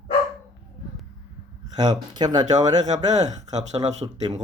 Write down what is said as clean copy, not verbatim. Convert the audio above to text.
ครับแคปหน้าจอไว้เด้อครับเด้อครับสำหรับสุดเต็ม